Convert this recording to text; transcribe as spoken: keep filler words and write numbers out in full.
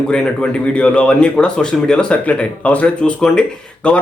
గురైనటువంటి వీడియోలు అవన్నీ కూడా సోషల్ మీడియాలో సర్క్యులేట్ అయ్యాయి. అవసరమైతే చూసుకోండి. గవర్నర్.